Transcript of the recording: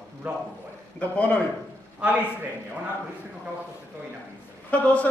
Mnogo bolje. Da ponovim. Ali iskrenije, onako iskreno kao što ste to i napisali. Pa do sad.